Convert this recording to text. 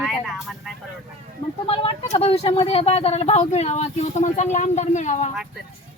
नाही ना, आम्हाला नाही परवडणार. मग तुम्हाला वाटतं का भविष्यामध्ये या बाजाराला भाव मिळावा किंवा तुम्हाला चांगला आमदार मिळावा? वाटतं ना.